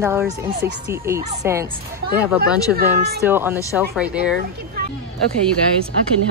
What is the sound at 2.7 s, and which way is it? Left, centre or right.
Speech, right.